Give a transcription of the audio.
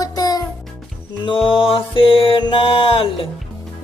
न से नाल।